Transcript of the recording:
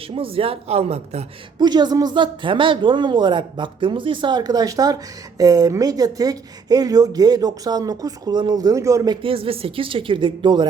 Yer almakta. Bu cihazımızda temel donanım olarak baktığımızda ise arkadaşlar MediaTek Helio G99 kullanıldığını görmekteyiz ve 8 çekirdekli olarak.